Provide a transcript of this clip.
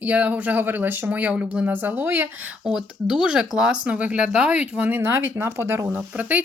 Я вже говорила, що моя улюблена з алоє. От, дуже класно виглядають вони навіть на подарунок. Проте